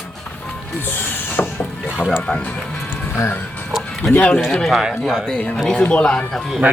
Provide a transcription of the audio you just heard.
เดี๋ยวเขาไปเอาตังค์ อีกแก้วหนึงใช่ไหม อันนี้ลาเต้ใช่ไหม อันนี้คือโบราณครับพี่